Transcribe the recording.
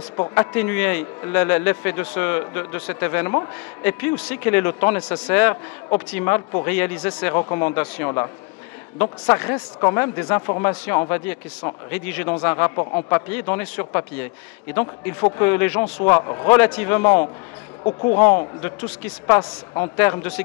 Pour atténuer l'effet de cet événement, et puis aussi quel est le temps nécessaire, optimal pour réaliser ces recommandations-là. Donc ça reste quand même des informations, on va dire, qui sont rédigées dans un rapport en papier, données sur papier. Et donc il faut que les gens soient relativement au courant de tout ce qui se passe en termes de sécurité.